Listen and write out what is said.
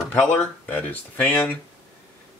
Propeller, that is the fan.